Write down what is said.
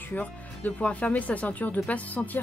De pouvoir fermer sa ceinture, de pas se sentir